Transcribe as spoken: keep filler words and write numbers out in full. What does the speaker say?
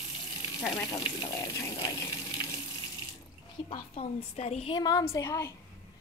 Sorry, my phone's in the way. I'm trying to like keep my phone steady. Hey, Mom, say hi.